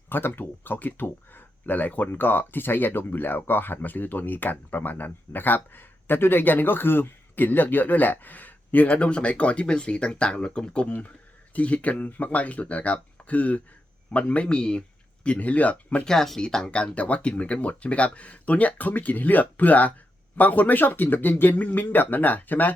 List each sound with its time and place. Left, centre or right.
0.1 s speech: left
16.0 s speech: centre
16.8 s speech: left